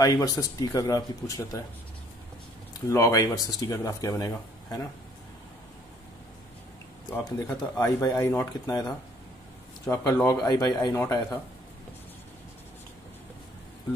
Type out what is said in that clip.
I versus T का graph भी पूछ लेता है, log I versus T का ग्राफ क्या बनेगा, है ना। तो आपने देखा था आई by I not कितना आया था, जो आपका log I by I naught आया था।